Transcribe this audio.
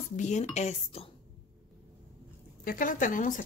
Bien esto. Ya que la tenemos.